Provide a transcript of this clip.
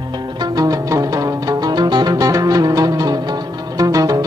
(no speech)